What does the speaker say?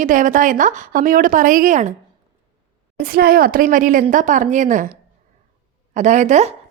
ദേവത എന്ന അമ്മയോട് പറയുകയാണ്. മനസ്സിലായോ അത്രയും വരിയിൽ എന്താ പറഞ്ഞതെന്ന്? അതായത്